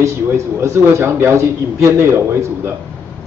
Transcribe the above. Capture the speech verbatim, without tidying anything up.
习为主，而是我想要了解影片内容为主的。